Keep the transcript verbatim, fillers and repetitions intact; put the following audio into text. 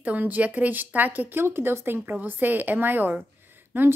De acreditar que aquilo que Deus tem pra você é maior. Não.